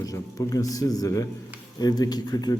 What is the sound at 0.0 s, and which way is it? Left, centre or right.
A man's voice, centre.